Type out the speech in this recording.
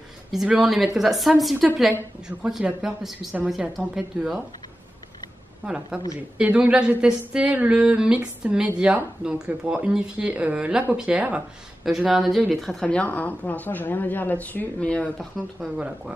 Visiblement de les mettre comme ça. Sam, s'il te plaît. Je crois qu'il a peur parce que c'est à moitié la tempête dehors. Voilà, pas bouger. Et donc là, j'ai testé le Mixed Media, donc pour unifier la paupière. Je n'ai rien à dire, il est très très bien, hein. Pour l'instant, j'ai rien à dire là-dessus. Mais par contre, voilà quoi.